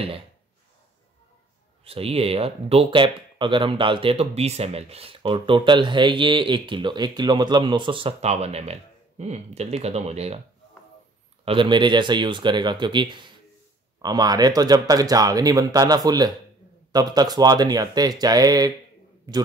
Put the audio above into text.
है, सही है यार। 2 कैप अगर हम डालते हैं तो 20 ml और टोटल है ये 1 किलो, 1 किलो मतलब 957 ml। जल्दी ख़त्म हो जाएगा अगर मेरे जैसा यूज़ करेगा, क्योंकि हमारे तो जब तक झाग नहीं बनता ना फुल, तब तक स्वाद नहीं आते, चाहे।